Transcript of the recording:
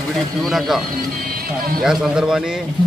बिडी पिऊ नका या संदर्भाने.